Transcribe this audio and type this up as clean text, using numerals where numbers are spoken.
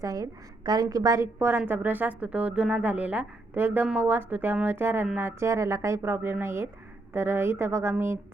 आहेत, कारण की बारीक पोरांचा ब्रश असतो तो जुना झालेला, तो एकदम मऊ असतो, त्यामुळे चेहऱ्याला काही प्रॉब्लेम नाही येत. तर इथं बघा मी.